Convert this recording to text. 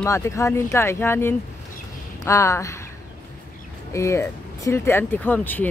Mah te khanin tlaiah hianin thil te an ti khawm thin.